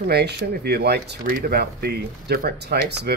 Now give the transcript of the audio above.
Information if you'd like to read about the different types of